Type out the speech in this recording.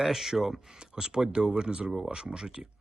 Що Господь дивовижно зробив у вашому житті.